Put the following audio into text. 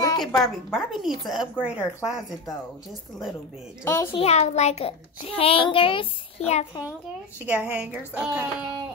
Look at Barbie. Barbie needs to upgrade her closet though, just a little bit. And she have like hangers. She have hangers. She got hangers. Okay. And